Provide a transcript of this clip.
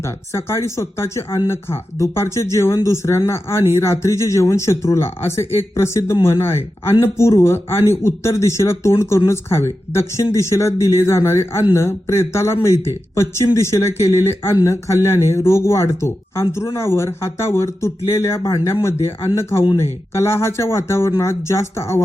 सकाळी स्वतःचे अन्न खा, दुपारचे जेवण दुसऱ्यांना आणि रात्रीचे जेवण शत्रूला, असे एक प्रसिद्ध म्हण आहे. अन्न पूर्व आणि उत्तर दिशेला तोंड करूनच खावे. दक्षिण दिशेला दिले जाणारे अन्न प्रेताला मिळते. पश्चिम दिशेला केलेले अन्न खाल्ल्याने रोग वाढतो. अंथरुणावर, हातावर, तुटलेल्या भांड्यांमध्ये अन्न खाऊ नये. कलहाच्या वातावरणात जास्त आवाज.